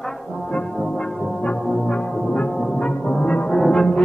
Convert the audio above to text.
(no speech)